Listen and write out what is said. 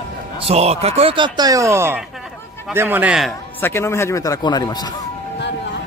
そう、かっこよかったよ。でもね、酒飲み始めたらこうなりました。